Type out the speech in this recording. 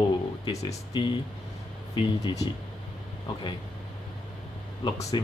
This is dV dt. Okay, looks.